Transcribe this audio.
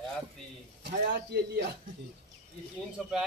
हयाती। हयाती लिया। ये 300।